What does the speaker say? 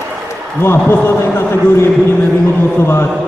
No a v poslednej kategórii budeme vyhodnocovať.